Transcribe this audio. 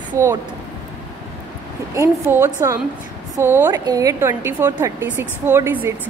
Fourth, in fourth sum, 4, 8, 24, 36, 4 digits.